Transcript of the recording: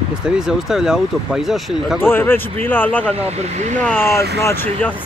Jeste vi zaustavili auto pa izašli ili kako? To je već bila lagana brzina, znači ja sam